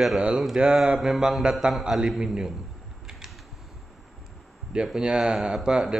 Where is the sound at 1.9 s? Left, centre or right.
Centre.